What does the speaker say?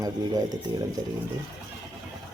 Video అయితే తీయడం జరిగింది.